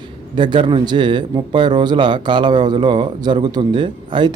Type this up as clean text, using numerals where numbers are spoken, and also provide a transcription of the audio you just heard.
దగ్గర నుంచి 30 రోజుల కాల వ్యవధిలో జరుగుతుంది. అయితే.